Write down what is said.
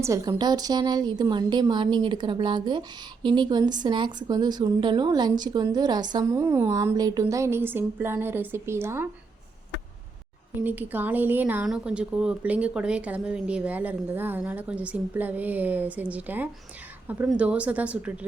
Welcome to our channel. இது Monday morning எடுக்கிற vlog. இன்றைக்கி வந்து ஸ்நாக்ஸுக்கு வந்து சுண்டலும் லஞ்சுக்கு வந்து ரசமும் ஆம்லேட்டும் தான். இன்றைக்கி சிம்பிளான ரெசிபி தான். இன்றைக்கி காலையிலேயே நானும் கொஞ்சம் பிள்ளைங்க கூடவே கிளம்ப வேண்டிய வேலை இருந்தது, அதனால் கொஞ்சம் சிம்பிளாகவே செஞ்சிட்டேன். அப்புறம் தோசை தான் சுட்டுட்டு.